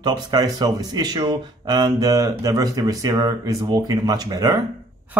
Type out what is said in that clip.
TopSky solved this issue and the diversity receiver is working much better.